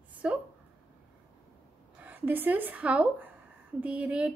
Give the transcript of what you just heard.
So this is how the rate